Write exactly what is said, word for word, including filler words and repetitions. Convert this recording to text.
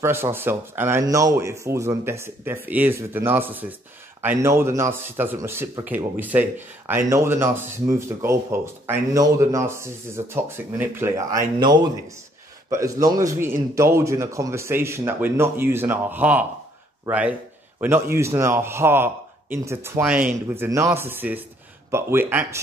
Express ourselves. And I know it falls on deaf, deaf ears with the narcissist. I know the narcissist doesn't reciprocate what we say. I know the narcissist moves the goalpost. I know the narcissist is a toxic manipulator. I know this. But as long as we indulge in a conversation that we're not using our heart, right? We're not using our heart intertwined with the narcissist, but we're actually